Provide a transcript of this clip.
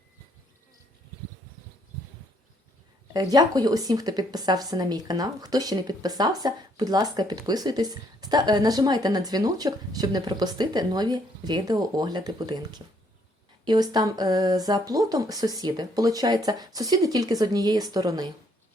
Дякую усім, хто підписався на мій канал. Хто ще не підписався, будь ласка, підписуйтесь, нажимайте на дзвіночок, щоб не пропустити нові відеоогляди будинків. І ось там за плотом сусіди. Получається, сусіди тільки з однієї сторони.